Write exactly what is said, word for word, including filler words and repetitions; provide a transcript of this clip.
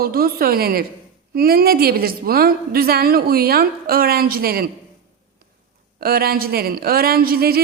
Olduğu söylenir. Ne, ne diyebiliriz buna? Düzenli uyuyan öğrencilerin. Öğrencilerin. Öğrencileri.